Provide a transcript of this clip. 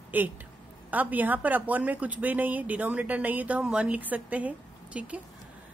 8। अब यहाँ पर अपॉन में कुछ भी नहीं है, डिनोमिनेटर नहीं है, तो हम 1 लिख सकते हैं, ठीक है।